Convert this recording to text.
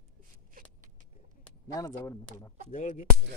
नाही ना, जवळ ना थोडा. जवळ घे.